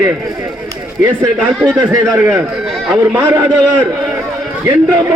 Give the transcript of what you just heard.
இயேசு அற்புதம் செய்தார்கள். அவர் மாறாதவர் என்றும்.